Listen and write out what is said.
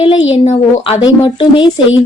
வேலை என்னவோ அதை மட்டுமே செய்து.